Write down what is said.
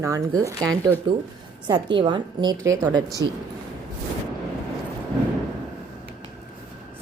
4, canto 2, Satyavan, நேற்றைய தொடர்ச்சி.